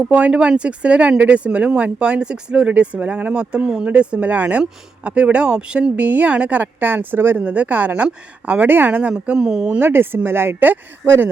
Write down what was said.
2.16-ൽ 2 ഡെസിമലും 1.6-ൽ 1 ഡെസിമലും, അങ്ങനെ മൊത്തം 3 ഡെസിമലാണ്. അപ്പോൾ ഇവിടെ ഓപ്ഷൻ ബി ആണ് കറക്റ്റ് ആൻസർ വരുന്നത്. കാരണം അവിടെയാണ് നമുക്ക് 3 ഡെസിമലായിട്ട് വരുന്നത്.